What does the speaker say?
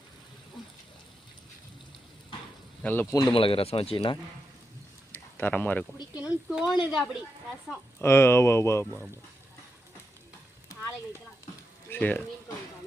நல்ல பூண்டு மிளகு ரசம் வச்சிங்கன்னா தரமாக இருக்கும். குடிக்கணும்னு தோணுது அப்படி ரசம். ஆமாம் ஆமாம் ஆமாம் ஆமாம். நாளைக்கு வைக்கலாம். சரி. மீன் குழம்பு.